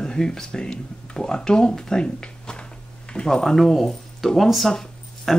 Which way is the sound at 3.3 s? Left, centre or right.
Centre.